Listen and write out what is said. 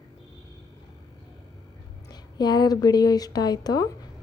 ಯಾರ್ಯಾರು ವಿಡಿಯೋ ಇಷ್ಟ ಆಯಿತೋ.